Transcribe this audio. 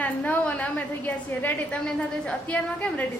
9 અને અમે થઈ ગયા છીએ રેડી. તમને થતું હશે અત્યારમાં કેમ રેડી?